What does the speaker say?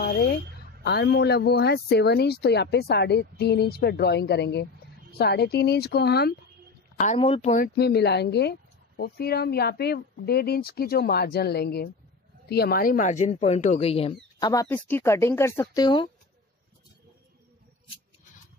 हमारे arm hole वो है 7 इंच, तो यहाँ पे 3.5 इंच पे ड्राइंग करेंगे। 3.5 इंच को हम arm hole point में मिलाएंगे और फिर हम यहाँ पे 1.5 इंच की जो मार्जिन लेंगे, तो ये हमारी मार्जिन पॉइंट हो गई है। अब आप इसकी कटिंग कर सकते हो।